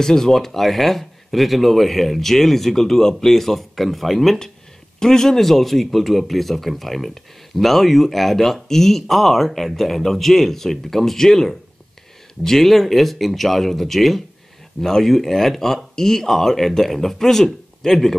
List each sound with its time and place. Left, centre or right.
0.0 s speech: centre